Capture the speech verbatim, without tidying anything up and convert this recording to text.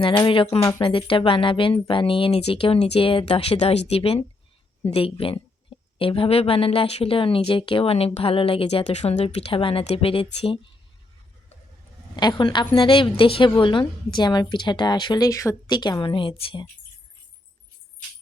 আপনারাও এরকম আপনাদেরটা বানাবেন, বানিয়ে নিজেকেও নিজে দশে দশ দিবেন, দেখবেন এভাবে বানালে আসলে নিজেকেও অনেক ভালো লাগে যে এত সুন্দর পিঠা বানাতে পেরেছি। এখন আপনারাই দেখে বলুন যে আমার পিঠাটা আসলে সত্যি কেমন হয়েছে।